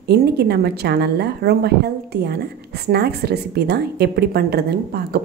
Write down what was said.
இன்றைக்கி நம்ம சேனலில் ரொம்ப ஹெல்த்தியான ஸ்நாக்ஸ் ரெசிபி தான் எப்படி பண்ணுறதுன்னு பார்க்க.